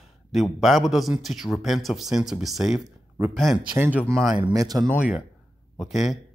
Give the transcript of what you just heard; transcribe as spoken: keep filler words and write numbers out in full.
The Bible doesn't teach repent of sin to be saved. Repent, change of mind, metanoia, okay?